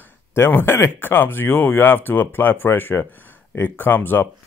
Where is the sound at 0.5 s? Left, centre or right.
Left.